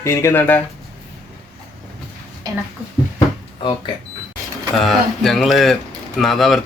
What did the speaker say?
എനിക്കെന്താ? എനക്കും. ഓക്കെ, ഞങ്ങള് നാദാപുരത്ത്.